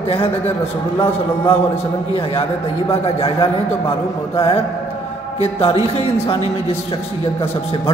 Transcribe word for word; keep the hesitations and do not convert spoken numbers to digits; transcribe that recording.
तहत अगर रसूलुल्लाह सल्लल्लाहु अलैहि वसल्लम की हयात तय्यबा का जायज़ा लें तो मालूम होता है कि तारीख़ इंसानी में जिस शख्सियत का सबसे बड़ा।